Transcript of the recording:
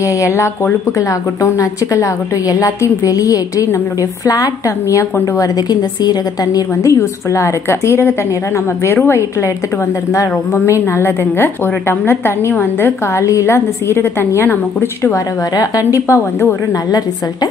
எல்லா கொழுப்புகளாகட்டும் நச்சுக்கள் ஆகட்டும் எல்லாத்தையும் வெளியேற்றி நம்மளுடைய ஃபிளாட் டம்மியாக கொண்டு வரதுக்கு இந்த சீரக தண்ணீர் வந்து யூஸ்ஃபுல்லாக இருக்கு. சீரக தண்ணீரை நம்ம வெறும் வயிற்றுல எடுத்துட்டு வந்திருந்தா ரொம்பவுமே நல்லதுங்க. ஒரு டம்ளர் தண்ணி வந்து காலையில அந்த சீரக தண்ணியா நம்ம குடிச்சிட்டு வர வர கண்டிப்பா வந்து ஒரு நல்ல ரிசல்ட்டை